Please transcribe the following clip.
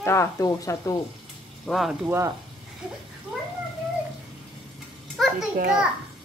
Tah, tuh satu. Wah, dua. Tiga.